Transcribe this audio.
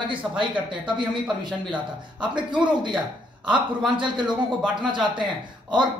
की सफाई करते हैं, तभी हमें परमिशन मिला था। आपने क्यों रोक दिया? आप पूर्वांचल के लोगों को बांटना चाहते हैं और।